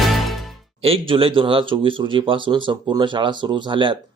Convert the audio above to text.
1 जुलै 2024 रोजीपासून संपूर्ण शाळा सुरू झाल्यात.